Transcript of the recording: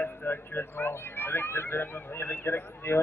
Actuellement avec Jack de la Monnerie, avec Galaxy.